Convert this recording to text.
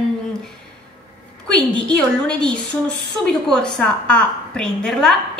Quindi io lunedì sono subito corsa a prenderla.